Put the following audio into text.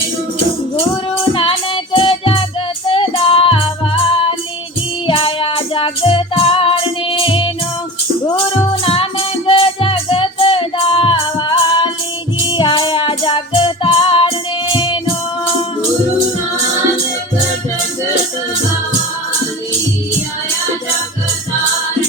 نوں۔ گرو نانک جگت دا والی جی، آیا جگ تارنے نوں۔ گرو نانک جگت دا والی جی، آیا جگ تارنے نوں۔ گرو نانک جگت دا والی، آیا جگ۔